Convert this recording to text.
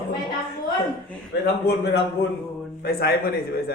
ไปทำบุญ ไปทำบุญ ไปทำบุญ ไปไสมื้อนี้สิไปไส